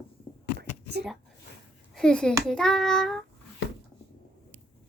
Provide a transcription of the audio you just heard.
히히히다.